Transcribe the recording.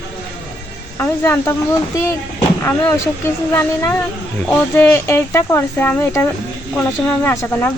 আমি জানতাম বলতে আমি ওসব কিছু জানি না। ও যে এইটা করছে আমি এটা কোনো সময় আমি আশা করি না।